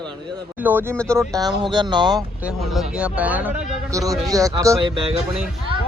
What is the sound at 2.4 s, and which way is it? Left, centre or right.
A man's voice, centre.